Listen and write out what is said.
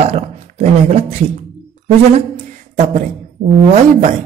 12, ତ ଏନେ ହେଇଗଲା 3, ବୁଝିହେଲା? ତାପରେ y Bai.